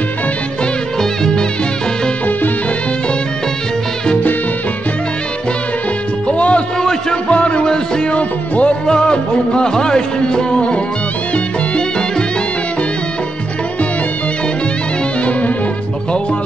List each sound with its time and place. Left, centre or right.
0.9 s music: centre
6.2 s music: left
6.8 s music: centre
7.2 s music: left
8.2 s music: left
8.8 s music: left